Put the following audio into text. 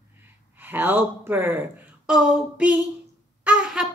Helper. Oh, be a happy.